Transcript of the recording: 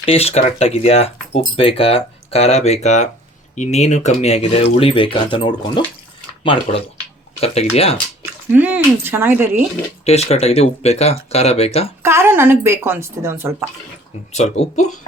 Taste ಕರೆಕ್ಟಾಗಿದೆಯಾ, ಉಪ್ಪು ಬೇಕಾ, ಖಾರ ಬೇಕಾ, ಇನ್ನೇನು ಕಮ್ಮಿ ಆಗಿದೆ, ಹುಳಿ ಬೇಕಾ ಅಂತ ನೋಡಿಕೊಂಡು ಮಾಡ್ಕೊಳ್ಳೋದು. ಕರೆಕ್ಟಾಗಿದೆಯಾ? ಚೆನ್ನಾಗಿದೆ ರೀ. ಟೇಸ್ಟ್ ಕರೆಕ್ಟಾಗಿದೆ. ಉಪ್ಪು ಬೇಕಾ, ಖಾರ ಬೇಕಾ? ಖಾರ ನನಗೆ ಬೇಕು ಅನಿಸ್ತಿದೆ ಒಂದು ಸ್ವಲ್ಪ. ಸ್ವಲ್ಪ ಉಪ್ಪು.